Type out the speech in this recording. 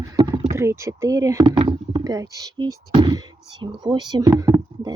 3, 4, 5, 6, 7, 8,